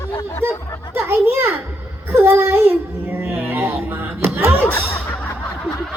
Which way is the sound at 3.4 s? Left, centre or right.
Right.